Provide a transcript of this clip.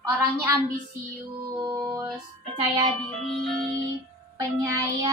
Orangnya ambisius, percaya diri, penyayang.